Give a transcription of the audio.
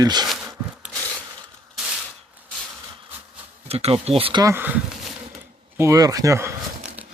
Більш така плоска поверхня.